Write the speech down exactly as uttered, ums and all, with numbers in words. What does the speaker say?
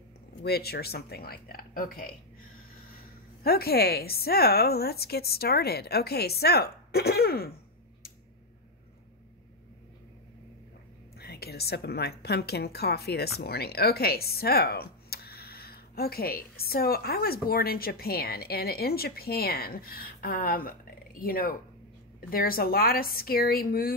Witch or something like that. Okay. Okay, so let's get started. Okay, so I get a sip of my pumpkin coffee this morning. Okay, so, okay, so I was born in Japan, and in Japan, um, you know, there's a lot of scary movies.